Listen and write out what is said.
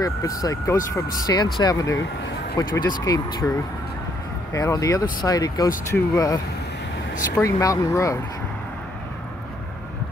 It's like goes from Sands Avenue, which we just came through, and on the other side it goes to Spring Mountain Road.